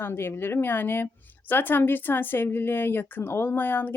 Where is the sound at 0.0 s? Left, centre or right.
Left.